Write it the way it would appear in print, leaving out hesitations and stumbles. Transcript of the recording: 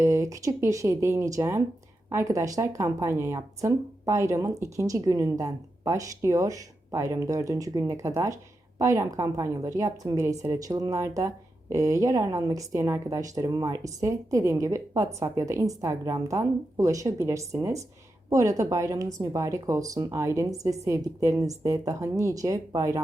Küçük bir şey değineceğim. Arkadaşlar, kampanya yaptım. Bayramın ikinci gününden başlıyor. Bayram dördüncü gününe kadar bayram kampanyaları yaptım bireysel açılımlarda. Yararlanmak isteyen arkadaşlarım var ise dediğim gibi WhatsApp ya da Instagram'dan ulaşabilirsiniz. Bu arada bayramınız mübarek olsun. Aileniz ve sevdiklerinizle daha nice bayram.